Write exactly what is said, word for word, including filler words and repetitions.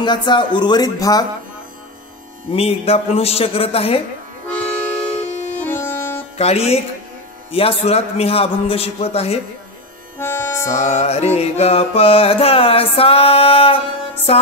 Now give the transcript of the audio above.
अभंगाचा उर्वरित भाग मी एकदा पुनश्च करत आहे. काळी एक या सुरात मी हा अभंग शिकवत आहे. सा रे ग प ध सा. सा.